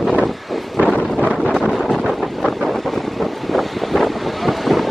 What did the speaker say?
(no speech)